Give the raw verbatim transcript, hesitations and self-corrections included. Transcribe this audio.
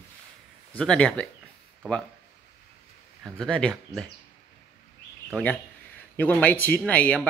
Rất là đẹp đấy các bạn. Hàng rất là đẹp đây các bác nhá. Như con máy chín này em.